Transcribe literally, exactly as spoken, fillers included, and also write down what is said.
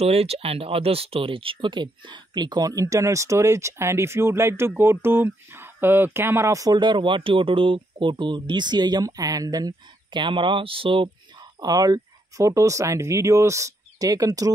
Storage and other storage. Okay, click on internal storage, and if you would like to go to uh, camera folder, what you have to do, go to D C I M and then camera. So all photos and videos taken through.